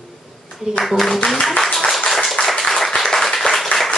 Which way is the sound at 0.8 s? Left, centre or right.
Centre.